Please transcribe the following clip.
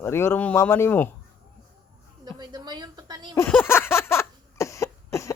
Riyo mo mama nimo. Damay-damay yung patanim.